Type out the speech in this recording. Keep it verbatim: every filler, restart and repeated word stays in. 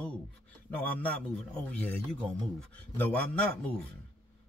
Move. No, I'm not moving. Oh, yeah, you gonna move. No, I'm not moving.